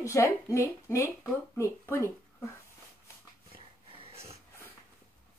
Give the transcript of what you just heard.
J'aime les poneys. Poneys.